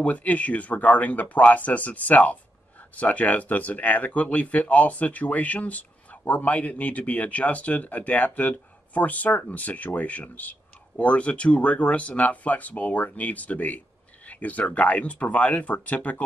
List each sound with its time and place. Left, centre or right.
0.0 s speech: left